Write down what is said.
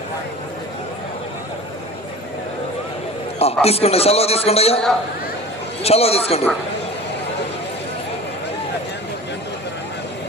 తీసుకోండి, సెలవు తీసుకోండి అయ్యా, సెలవు తీసుకోండి.